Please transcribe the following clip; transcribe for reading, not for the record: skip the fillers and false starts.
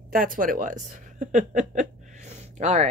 That's what it was. All right.